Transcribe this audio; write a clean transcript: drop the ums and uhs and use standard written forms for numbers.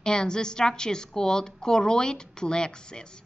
And this structure is called choroid plexus.